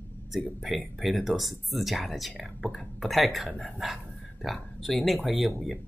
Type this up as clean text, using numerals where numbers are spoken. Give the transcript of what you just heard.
这个赔的都是自家的钱，不太可能的，对吧？所以那块业务也。